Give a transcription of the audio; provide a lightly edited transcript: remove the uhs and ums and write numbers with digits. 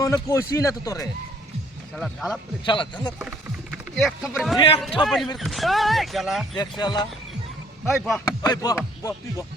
অনেক কইছি না তো তোরে। শালা গালাপ করে। শালা শালা। এক থাপড়। এক থাপড় মেরে। শালা। দেখ শালা। এই বাহ। ওই বহ বহ, তুই বহ।